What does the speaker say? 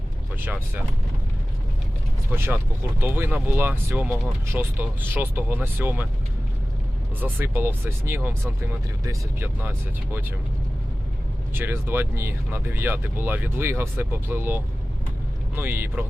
Почався. Спочатку хуртовина була 7, 6, з 6 на 7. Засипало все снігом сантиметрів 10-15. Потім через 2 дні на 9 була відлига, все поплило. Ну і.